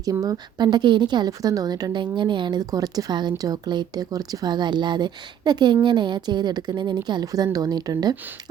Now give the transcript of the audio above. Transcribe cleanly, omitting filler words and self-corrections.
പണ്ടൊക്കെ എനിക്ക് അത്ഭുതം തോന്നിയിട്ടുണ്ട്, എങ്ങനെയാണ് ഇത് കുറച്ച് ഭാഗം ചോക്ലേറ്റ് കുറച്ച് ഭാഗം അല്ലാതെ ഇതൊക്കെ എങ്ങനെയാണ് ചെയ്തെടുക്കുന്നതെന്ന് എനിക്ക് അത്ഭുതം തോന്നിയിട്ടുണ്ട്.